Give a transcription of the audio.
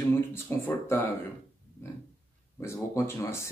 Muito desconfortável, né? Mas eu vou continuar.